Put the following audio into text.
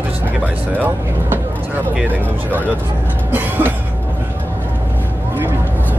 드시는 게 맛있어요. 차갑게 냉동실에 얼려두세요.